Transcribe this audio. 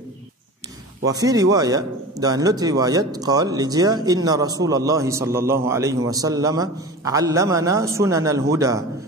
وفي رواية, dan enn lot riwayat, قال, li dir, إن رسول الله صلى الله عليه وسلم علمنا سنن الهدى.